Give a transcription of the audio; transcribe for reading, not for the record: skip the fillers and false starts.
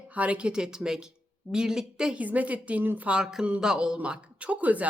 hareket etmek, birlikte hizmet ettiğinin farkında olmak çok özel.